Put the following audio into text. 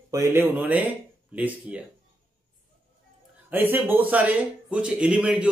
पहले उन्होंने प्लेस किया। ऐसे बहुत सारे कुछ एलिमेंट जो।